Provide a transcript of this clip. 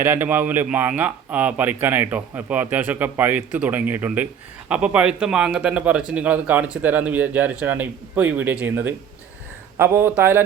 Thailand മാവിൽ മാങ്ങ പറിക്കാനായിട്ടോ. ഇപ്പോൾ അത്യാവശ്യമൊക്കെ പഴുത്ത് തുടങ്ങിയിട്ടുണ്ട്. അപ്പോൾ പഴുത്ത മാങ്ങ തന്നെ പറിച്ച് നിങ്ങളത് കാണിച്ചു തരാമെന്ന് വിചാരിച്ചിട്ടാണ് ഇപ്പോൾ ഈ വീഡിയോ ചെയ്യുന്നത്. അപ്പോൾ തായ്ലാൻഡ്.